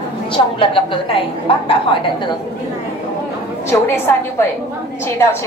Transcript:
Trong lần gặp gỡ này, bác đã hỏi đại tướng: chú đi xa như vậy, chỉ đạo.